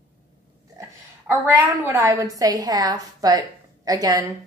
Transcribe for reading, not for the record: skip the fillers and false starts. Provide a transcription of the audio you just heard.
Around what I would say half, but again,